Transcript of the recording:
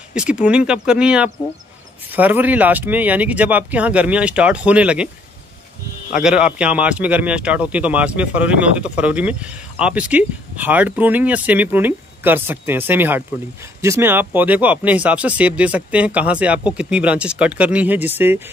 इसकी प्रूनिंग कब करनी है आपको? फरवरी लास्ट में, यानी कि जब आपके यहाँ गर्मियाँ स्टार्ट होने लगें। अगर आपके यहाँ मार्च में गर्मियाँ स्टार्ट होती हैं तो मार्च में, फरवरी में होती है तो फरवरी में आप इसकी हार्ड प्रूनिंग या सेमी प्रूनिंग कर सकते हैं, semi hard pruning, जिसमें आप पौधे को अपने हिसाब से शेप दे सकते हैं, कहाँ से आपको कितनी ब्रांचेस कट करनी है जिससे